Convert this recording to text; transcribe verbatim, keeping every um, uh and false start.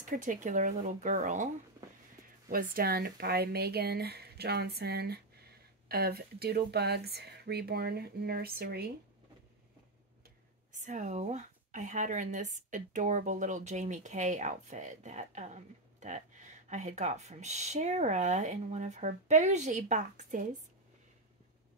Particular little girl was done by Megan Johnson of Doodlebugs Reborn Nursery. So I had her in this adorable little Jamie Kay outfit that um, that I had got from Shara in one of her bougie boxes.